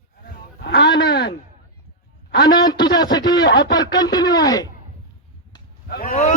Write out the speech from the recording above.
आनंद, आनंद, तुझ्यासाठी offer continue आहे.